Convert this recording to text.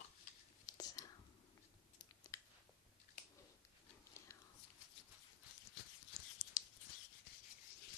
So, yeah.